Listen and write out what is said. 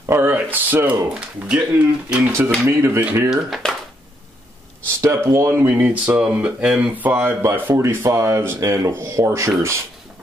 Alright, so getting into the meat of it here. Step one, we need some M5 by 45s and washers.